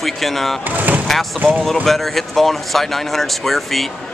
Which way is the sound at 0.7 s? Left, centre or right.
Right.